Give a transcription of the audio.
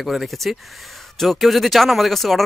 করে রেখেছি। তো কেউ যদি চান আমাদের কাছে অর্ডার।